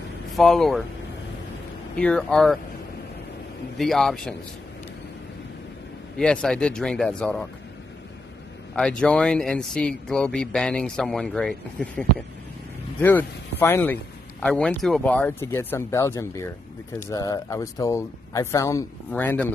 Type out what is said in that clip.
Follower. Here are the options. Yes, I did drink that Zorok. I joined and see Globy banning someone great. Dude, finally, I went to a bar to get some Belgian beer because I was told, I found random.